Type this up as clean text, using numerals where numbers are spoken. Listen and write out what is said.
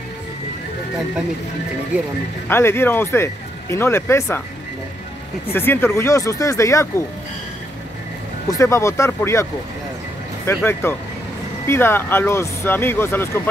Que me dieron a mí. Ah, le dieron a usted. Y no le pesa. No. Se siente orgulloso. Usted es de Yaku. Usted va a votar por Yaku. Claro. Perfecto. Pida a los amigos, a los compañeros.